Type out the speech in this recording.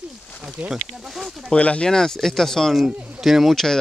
Porque las lianas, estas son, tienen mucha edad.